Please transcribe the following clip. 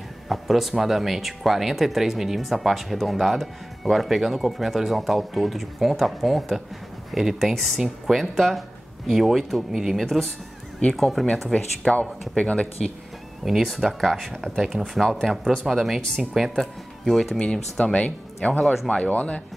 Aproximadamente 43 milímetros na parte arredondada. Agora, pegando o comprimento horizontal todo de ponta a ponta, ele tem 58 milímetros. E comprimento vertical, que é pegando aqui o início da caixa até aqui no final, tem aproximadamente 58 milímetros também. É um relógio maior, né?